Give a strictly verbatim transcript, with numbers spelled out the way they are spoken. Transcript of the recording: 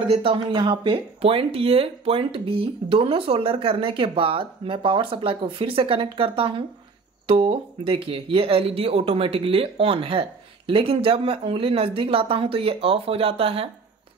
देता हूं यहाँ पे point A point B दोनों सोल्डर करने के बाद मैं पावर सप्लाई को फिर से कनेक्ट करता हूं तो देखिए ये L E D automatically on है, लेकिन जब मैं उंगली नज़दीक लाता हूं तो ये ऑफ हो जाता है।